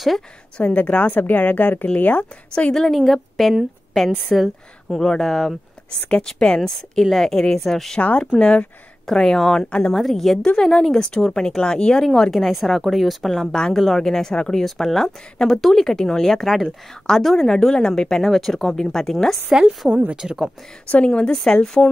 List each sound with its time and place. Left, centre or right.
0.6 s a woman's voice: left
2.7 s speech: centre
6.0 s a woman's voice: centre
8.0 s a woman's voice: left
9.9 s a woman's voice: centre
19.5 s speech: centre
20.2 s speech: centre
20.9 s a woman's voice: left